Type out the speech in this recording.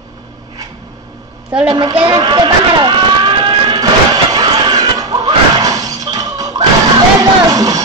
Solo me queda este pájaro. ¡Cerdos!